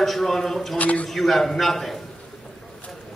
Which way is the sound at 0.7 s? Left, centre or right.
Left.